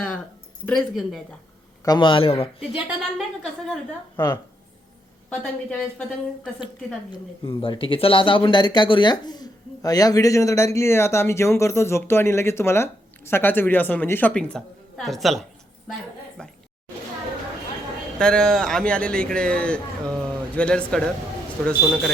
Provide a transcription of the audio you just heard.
Dress घेऊन द्यायचा. कमाल आहे बाबा. ते जेठालाल नाही का कसं घालतं पतंगीच्या वेळेस पतंग, तसं तिला घेऊन द्यायचं. बरं, ठीक आहे. चला, आता आपण डायरेक्ट काय करूया, या व्हिडिओच्या नंतर डायरेक्टली आता आम्ही जेवण करतो, झोपतो आणि लगेच तुम्हाला सकाळचा व्हिडिओ असेल म्हणजे शॉपिंगचा. तर चला. Bye. Bye. तर आम्ही आलेलो इकडे ज्वेलर्सकडं थोडं सोनं करायचं.